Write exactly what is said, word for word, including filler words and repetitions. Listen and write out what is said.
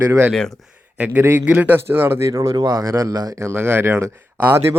ഒരു വിലയാണ്. എങ്ങനെയെങ്കിലും ടെസ്റ്റ് നടത്തിയിട്ടുള്ളൊരു വാഹനമല്ല എന്ന കാര്യമാണ് ആദ്യമേ.